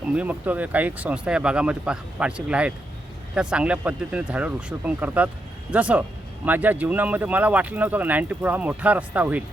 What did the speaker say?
मी बघतो की काही एक संस्था या भागामध्ये पारशिकला आहेत, त्या चांगल्या पद्धतीने झाडं वृक्षारोपण करतात. जसं माझ्या जीवनामध्ये मला वाटलं नव्हतं का 94 हा मोठा रस्ता होईल.